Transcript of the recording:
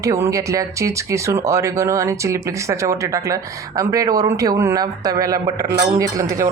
ठेवून घेतल्या. चीज किसून ऑरेगनो आणि चिली फ्लेक्स त्याच्यावरती टाकलं आणि ब्रेडवरून ठेवून ना तव्याला बटर लावून घेतलं आणि त्याच्यावर.